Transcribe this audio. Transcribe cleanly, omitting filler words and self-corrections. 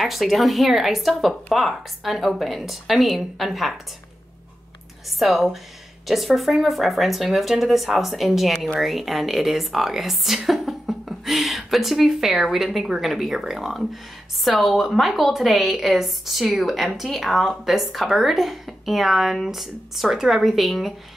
Actually, down here, I still have a box unopened. I mean, unpacked. So just for frame of reference, we moved into this house in January and it is August. But to be fair, we didn't think we were gonna be here very long. So my goal today is to empty out this cupboard and sort through everything.